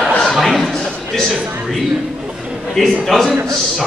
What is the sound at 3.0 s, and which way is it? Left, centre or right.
Speech, centre.